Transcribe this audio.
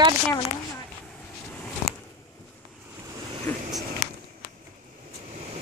Grab the camera now.